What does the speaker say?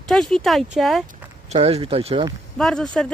Cześć, witajcie. Cześć, witajcie. Bardzo serdecznie.